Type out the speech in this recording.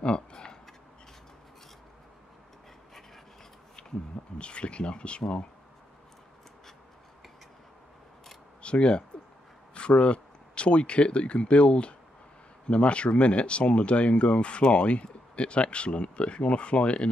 Up. That one's flicking up as well. So yeah, for a toy kit that you can build in a matter of minutes on the day and go and fly, it's excellent. But if you want to fly it in